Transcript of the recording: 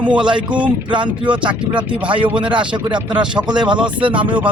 আসসালামু আলাইকুম প্রাণপ্রিয় চাকরিপ্রার্থী ভাই ও বোনেরা, আশা করি আপনারা সকলে ভালো আছেন, আমিও ভালো।